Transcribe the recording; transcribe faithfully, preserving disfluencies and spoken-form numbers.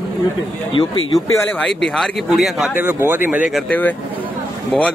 UP. UP UP वाले भाई बिहार की पूड़ियाँ खाते हुए बहुत ही मजे करते हुए बहुत।